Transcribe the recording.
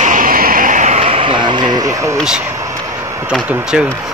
ឡានគេអូយចង់ទន់ជើង។